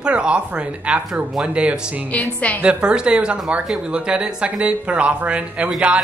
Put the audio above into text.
Put an offer in after one day of seeing it. Insane. The first day it was on the market, we looked at it. Second day, put an offer in, and we got